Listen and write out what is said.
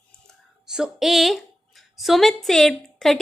So A, Sumit saved